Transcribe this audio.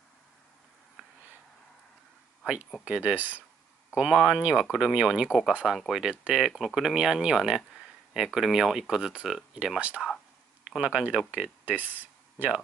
はい、OK です。ごまあんにはくるみを2個か3個入れて、このくるみあんにはね、くるみを1個ずつ入れました。こんな感じで OK です。じゃあ。